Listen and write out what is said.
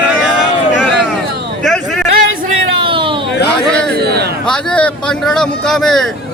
જય શ્રી રામ. આજે પાંડરડા મુકામે.